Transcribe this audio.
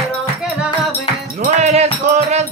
Aunque la ames, No eres correspondido.